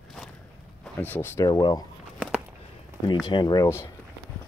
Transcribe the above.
Nice little stairwell. Who needs handrails?